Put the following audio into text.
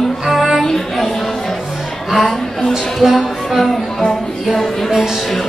I want your platform on your permission.